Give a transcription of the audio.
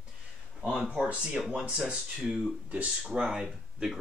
On part C, it wants us to describe the